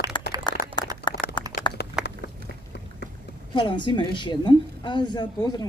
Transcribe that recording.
Hvala vam svima još jednom, a za pozdrav.